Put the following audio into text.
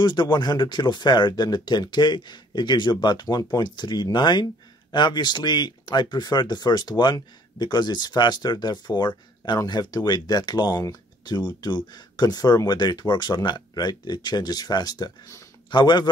Use the 100 kilofarad and the 10K, it gives you about 1.39. Obviously, I prefer the first one because it's faster, therefore I don't have to wait that long to confirm whether it works or not, right? It changes faster. However,